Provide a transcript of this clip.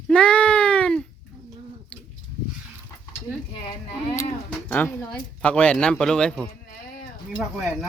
นั่น แขนแล้ว เอ้า ผักแว่นนำปะลุงเอ้ย ผู้ มีผักแว่นน